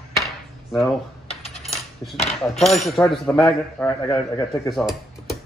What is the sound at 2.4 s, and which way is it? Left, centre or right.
Speech, centre.